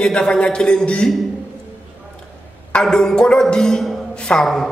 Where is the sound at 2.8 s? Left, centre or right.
Centre.